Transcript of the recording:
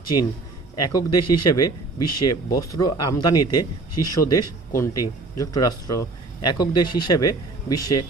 চীন। একক দেশ হিসেবে বিশ্বে বস্ত্র আমদানিতে শীর্ষ দেশ কোনটি? যুক্তরাষ্ট্র। একক দেশ হিসেবে বিশ্বে